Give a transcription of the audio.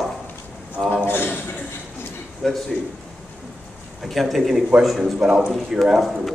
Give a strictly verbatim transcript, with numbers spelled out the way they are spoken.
Um, let's see. I can't take any questions, but I'll be here afterwards.